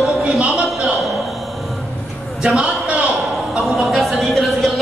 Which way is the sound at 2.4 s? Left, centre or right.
Centre.